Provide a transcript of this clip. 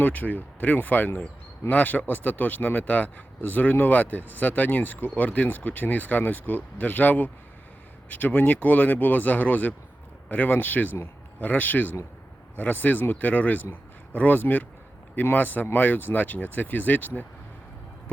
Неминучою, тріумфальною. Наша остаточна мета – зруйнувати сатанінську ординську чингісхановську державу, щоб ніколи не було загрози реваншизму, рашизму, расизму, тероризму. Розмір і маса мають значення. Це фізичне.